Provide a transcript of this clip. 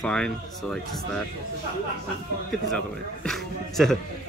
Fine, so like just that. Get these out of the way. So.